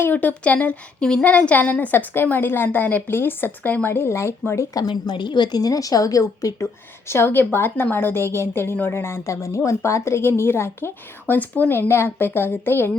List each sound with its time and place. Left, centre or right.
0.0 s a woman's voice: left
4.7 s a woman's voice: left
7.1 s a woman's voice: left